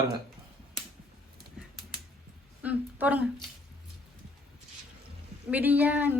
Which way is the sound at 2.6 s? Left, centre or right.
Centre.